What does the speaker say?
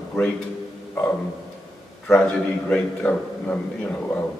Great tragedy, great,